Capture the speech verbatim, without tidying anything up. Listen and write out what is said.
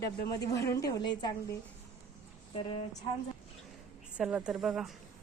डब्यामध्ये भरून ठेवले चांगले, तर छान झालं. चला तर बघा.